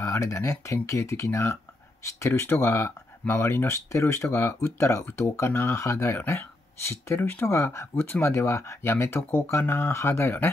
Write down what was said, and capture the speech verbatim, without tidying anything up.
あれだね、典型的な知ってる人が、周りの知ってる人が打ったら打とうかな派だよね。知ってる人が打つまではやめとこうかな派だよね。